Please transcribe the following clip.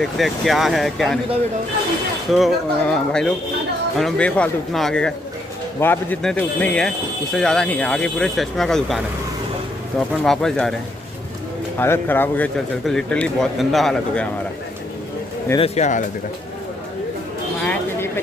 देखते हैं क्या है क्या नहीं। तो भाई लोग हम लोग बेफालतू उतना आगे गए, वहाँ पे जितने थे उतने ही है, उससे ज़्यादा नहीं है। आगे पूरे चश्मा का दुकान है, तो अपन वापस जा रहे हैं। हालत ख़राब हो गया चल चल कर, लिटरली बहुत गंदा हालत हो गया हमारा। नीरज क्या हालत है?